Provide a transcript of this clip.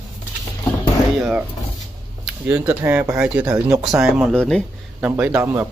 ហើយយើងគិតថាប្រហែលជាត្រូវញុកខ្សែមកលើនេះដើម្បីដោតមួយ។